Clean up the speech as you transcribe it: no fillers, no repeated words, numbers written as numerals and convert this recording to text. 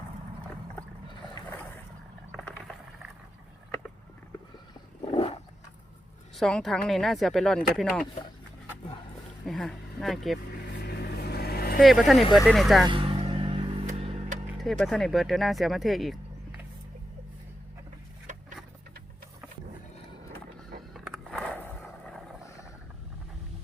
สองถังนี่น่าเสียไปร่อนจ้ะพี่น้อง นี่ค่ะน่าเก็บ เทประท่านในเบิร์ดได้เนี่ยจ้า เทประท่านในเบิร์ดเดี๋ยวน่าเสียมาเทอีก